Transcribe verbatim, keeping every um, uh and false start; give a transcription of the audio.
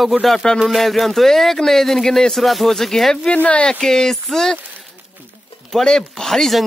Good afternoon everyone. तो एक नए दिन की नई शुरुआत हो चुकी है विनायक के इस बड़े भारी जंगल।